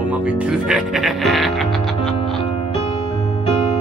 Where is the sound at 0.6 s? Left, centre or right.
Centre.